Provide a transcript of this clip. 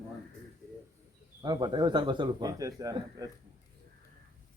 வாங்கப்பா, driver sir பஸ்ஸை. Teachers யாருன்னா பேசுங்க.